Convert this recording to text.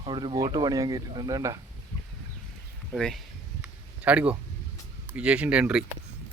അവിടെ ഒരു ബോട്ട് പണിയാൻ കയറ്റിയിട്ടുണ്ട് കണ്ടാ. അതെ, ചാടിക്കോ. വിജേഷിന്റെ എൻട്രി.